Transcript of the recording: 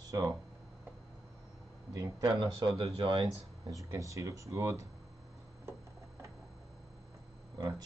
So the internal solder joints, as you can see, looks good. I'm gonna